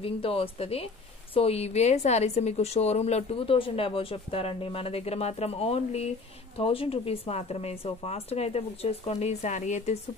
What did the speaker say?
తో వస్తుంది. సో ఇవే శారీస్ మీకు షోరూంలో 2000 అబౌవ్ చెప్తారండి. మన దగ్గర మాత్రం ఓన్లీ 1000 రూపీస్ మాత్రమే. సో ఫాస్ట్గా అయితే బుక్ చేసుకోండి. ఈ శారీ అయితే.